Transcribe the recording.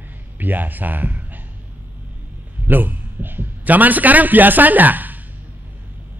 Biasa. Loh, zaman sekarang biasa enggak?